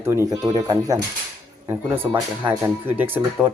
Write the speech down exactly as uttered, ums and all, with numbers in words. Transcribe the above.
ตัวนี้กับตัวเดียวกันคือกัน คุณสมบัติก็คล้ายกันคือเด็กซาเมโต